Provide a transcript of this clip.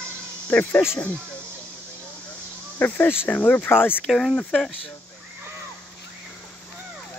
They're fishing. They're fishing. We were probably scaring the fish.